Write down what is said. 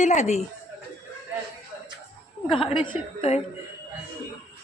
आधी. गाडी शिकतोय.